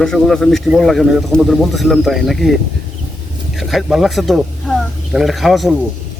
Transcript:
রসগোল্লা আছে মিষ্টি বল লাগে না, তখন ওদের বলতেছিলাম তাই নাকি? ভালো লাগছে তো? হ্যাঁ। তাহলে এটা খাওয়া চলবো।